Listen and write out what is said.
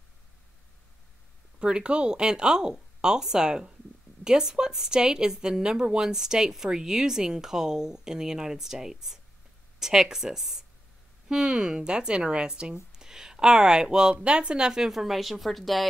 Pretty cool. And oh, also, guess what state is the number one state for using coal in the United States? Texas. That's interesting. All right, well, that's enough information for today.